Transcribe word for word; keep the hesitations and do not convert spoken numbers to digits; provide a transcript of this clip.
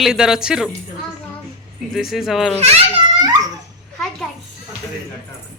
ఇద్దరు వచ్చిర్రు. This is our Hi guys.